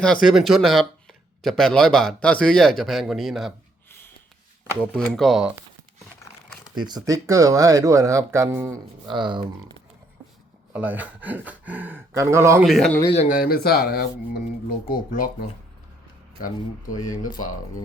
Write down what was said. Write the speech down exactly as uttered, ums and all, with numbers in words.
ถ้าซื้อเป็นชุดนะครับ จะ แปดร้อย บาท ถ้าซื้อแยกจะแพงกว่านี้นะครับ ตัวปืนก็ ติดสติ๊กเกอร์มาให้ด้วยนะครับ กันเอ่อ อะไร กันเขาร้องเรียนหรือยังไงไม่ทราบนะครับ มันโลโก้ Glock เนาะ กันตัวเองหรือเปล่า